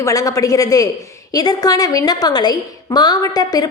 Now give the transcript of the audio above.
வழங்கப்படுகிறது. இதற்கான விண்ணப்பங்களை மாவட்ட.